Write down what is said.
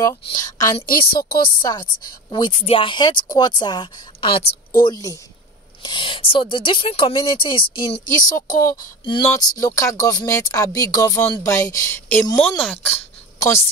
And Isoko South, with their headquarters at Oleh. So the different communities in Isoko North local government are being governed by a monarch.